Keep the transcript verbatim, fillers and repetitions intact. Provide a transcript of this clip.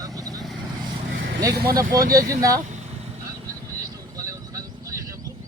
నీకు మొన్న ఫోన్ చేసిందా?